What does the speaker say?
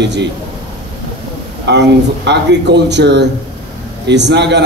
Ang agriculture is not gonna